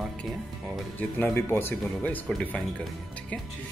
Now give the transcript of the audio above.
Mark किए हैं और जितना भी पॉसिबल होगा इसको डिफाइन करेंगे, ठीक है।